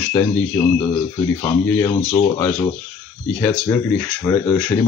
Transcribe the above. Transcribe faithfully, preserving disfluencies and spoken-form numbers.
Ständig und äh, für die Familie und so. Also ich hätte es wirklich schlimm.